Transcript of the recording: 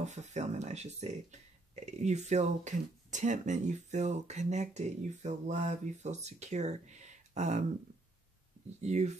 Fulfillment, I should say. You feel contentment, you feel connected, you feel love, you feel secure. You